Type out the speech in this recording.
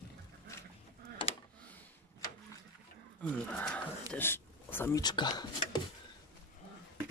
Też samiczka.